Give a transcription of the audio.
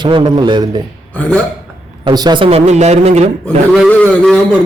വിഷമമുണ്ടെന്നല്ലേ അതിന്റെ? അതാ. അവിശ്വാസം വന്നില്ലായിരുന്നെങ്കിലും. അത് ഞാൻ പറഞ്ഞു.